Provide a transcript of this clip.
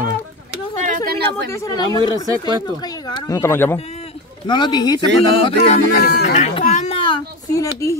Está muy reseco esto. Nunca nos llamó. No lo dijiste porque nosotros estábamos calificando. Cama, sí les dije.